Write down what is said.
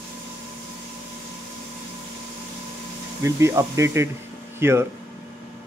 Will be updated here.